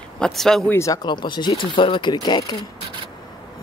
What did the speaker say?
Maar het is wel een goede zaklamp. Als je ziet hoe ver we kunnen kijken.